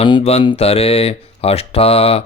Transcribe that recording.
மன்வந்தரே அஷ்டா.